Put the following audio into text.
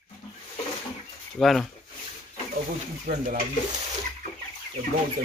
Tu vois, non? Il faut tout prendre dans la vie. C'est bon, c'est.